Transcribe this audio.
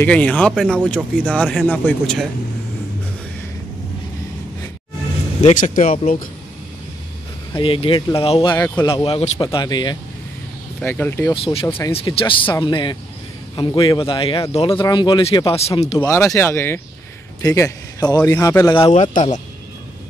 ठीक है, यहाँ पे ना कोई चौकीदार है ना कोई कुछ है। देख सकते हो आप लोग, ये गेट लगा हुआ है, खुला हुआ है, कुछ पता नहीं है। Faculty of social science के जस्ट सामने है, हमको ये बताया गया। दौलत राम कॉलेज के पास हम दोबारा से आ गए हैं, ठीक है। और यहाँ पे लगा हुआ है ताला।